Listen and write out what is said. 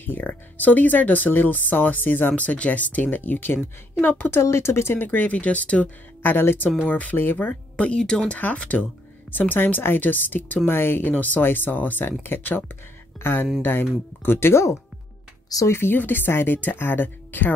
Here. So these are just little sauces I'm suggesting that you can, you know, put a little bit in the gravy just to add a little more flavor, but you don't have to. Sometimes I just stick to my, you know, soy sauce and ketchup and I'm good to go. So if you've decided to add